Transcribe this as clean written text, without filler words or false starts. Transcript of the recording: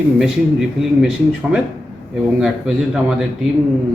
Machine, refilling machine সমেত, এবং at present আমাদের টিম।